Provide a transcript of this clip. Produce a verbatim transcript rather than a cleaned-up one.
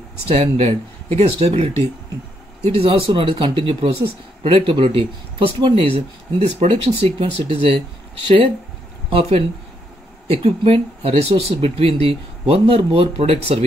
Standard. Again, stability. It is also not a continuous process. Predictability. First one is, in this production sequence, it is a share of an equipment or resources between the one or more product service.